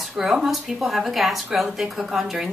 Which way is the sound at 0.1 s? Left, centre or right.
Centre.